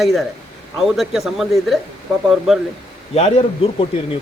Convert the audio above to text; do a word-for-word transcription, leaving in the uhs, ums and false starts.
ಆಗಿದ್ದಾರೆ. ಯಾವುದಕ್ಕೆ ಸಂಬಂಧ ಇದ್ದರೆ ಪಾಪ ಅವ್ರು ಬರಲಿ. ಯಾರ್ಯಾರು ದೂರು ಕೊಟ್ಟಿರಿ ನೀವು?